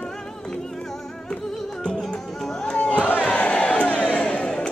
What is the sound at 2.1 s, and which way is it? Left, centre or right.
Music, centre.